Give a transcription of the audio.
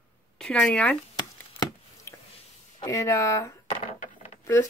$2.99. And for this